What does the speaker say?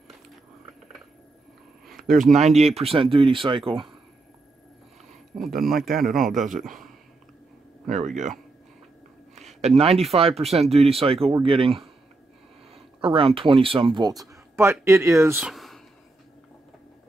There's 98% duty cycle. Well, it doesn't like that at all, does it? There we go. At 95% duty cycle, we're getting around 20 some volts. But it is